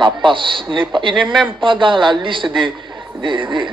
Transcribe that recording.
Il n'est même pas dans la liste des